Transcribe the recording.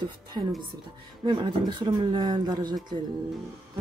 في الطحين وبالزبده. المهم غادي ندخلهم لدرجة.